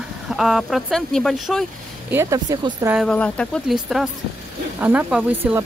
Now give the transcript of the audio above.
А процент небольшой, и это всех устраивало. Так вот, Лиз Трасс, она повысила.